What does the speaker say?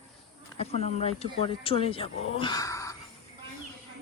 এখন আমরা একটু পরে চলে যাব।